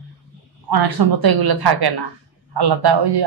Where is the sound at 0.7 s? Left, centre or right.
Right.